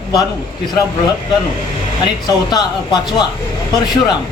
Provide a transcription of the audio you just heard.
भानू, तिसरा बृहत्भानू आणि चौथा पाचवा परशुराम.